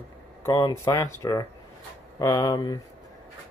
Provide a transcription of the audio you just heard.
gone faster.